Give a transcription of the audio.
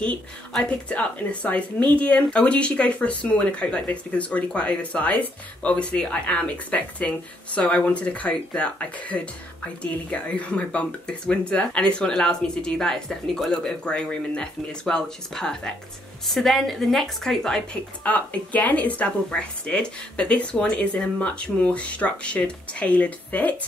Keep. I picked it up in a size medium. I would usually go for a small in a coat like this because it's already quite oversized, but obviously I am expecting, so I wanted a coat that I could ideally get over my bump this winter, and this one allows me to do that. It's definitely got a little bit of growing room in there for me as well, which is perfect. So then the next coat that I picked up again is double-breasted, but this one is in a much more structured, tailored fit.